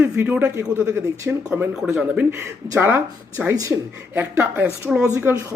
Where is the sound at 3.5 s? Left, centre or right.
Right.